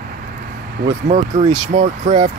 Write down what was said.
With Mercury SmartCraft